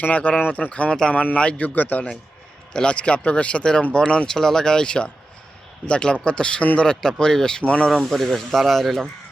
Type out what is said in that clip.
করার মতন ক্ষমতা আমার নাই, যোগ্যতা নাই। তাহলে আজকে আপনাদের সাথে এরকম বন অঞ্চল এলাকায় আইসা দেখলাম কত সুন্দর একটা পরিবেশ, মনোরম পরিবেশ, দাঁড়ায় রইলাম।